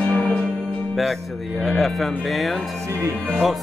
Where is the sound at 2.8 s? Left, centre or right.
Right.